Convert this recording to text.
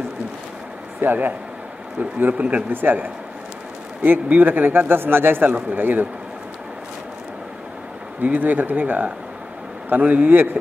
से आ गया है, यूरोपियन कंट्री से आ गया है। एक बीवी रखने का, 10 नाजायज़ ताल्लुक़ रखने का। ये देखो, बीवी तो एक रखने का, कानूनी बीवी एक।